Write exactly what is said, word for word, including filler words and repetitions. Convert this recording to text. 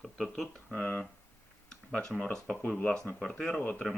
Тобто тут е, бачимо: розпакуй власну квартиру, отримай.